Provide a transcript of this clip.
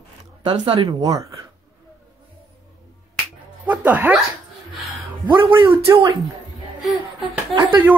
That does not even work. What the heck? What are you doing? I thought you were